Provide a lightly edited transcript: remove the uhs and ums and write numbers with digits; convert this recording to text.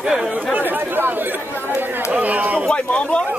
White Mamba.